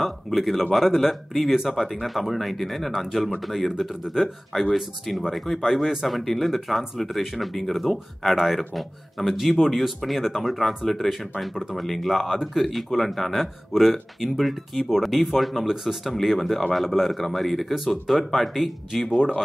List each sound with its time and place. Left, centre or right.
0.0 s speech: centre
19.0 s speech: centre